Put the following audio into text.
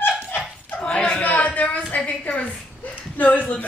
Oh my god, there was, I think there was. No, it was.